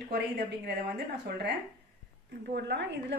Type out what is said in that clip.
குறையுது அப்படிங்கிறத வந்து நான் சொல்கிறேன். போடலாம். இதில்.